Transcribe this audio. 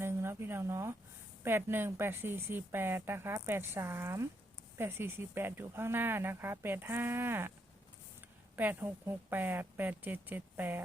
1เนาะพี่น้องเนาะ81 84 48นะคะ83 84 48อยู่ข้างหน้านะคะ85 86 68 87 78